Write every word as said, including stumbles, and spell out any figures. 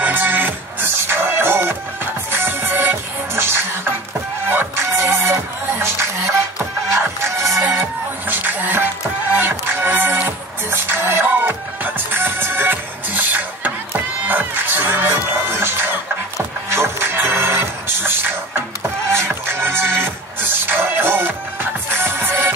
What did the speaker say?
Till you hit the spot. Whoa. I'll take you to the candy shop. One more taste of what I got. I'll have you spending all you got. Keep going till you hit the spot. Whoa. I take you to the candy shop. I let you lick the lollipop. Go ahead, girl, don't you stop. Keep going till you hit the spot. Whoa. I'll take you to the